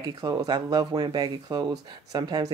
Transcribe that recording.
Clothes. I love wearing baggy clothes. Sometimes